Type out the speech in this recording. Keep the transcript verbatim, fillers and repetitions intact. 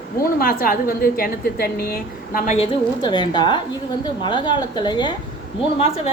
மூணு மாதம் அது வந்து கிணத்து தண்ணி நம்ம எதுவும் ஊற்ற வேண்டாம். இது வந்து மழை காலத்துலையே மூணு மாதம்.